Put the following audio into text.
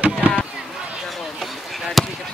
Ja, daarom. Ja, dus ik heb.